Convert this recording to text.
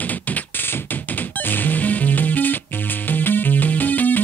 (no speech)